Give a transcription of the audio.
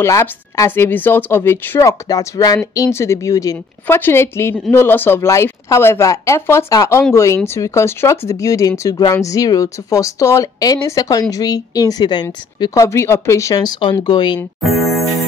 Collapsed as a result of a truck that ran into the building. Fortunately, no loss of life. However, efforts are ongoing to reconstruct the building to ground zero to forestall any secondary incident. Recovery operations ongoing.